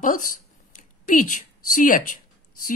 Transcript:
Peach, CH.